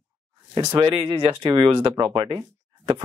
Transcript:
It's very easy, just you use the property. The